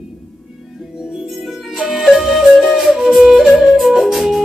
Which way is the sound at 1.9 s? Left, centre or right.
Centre.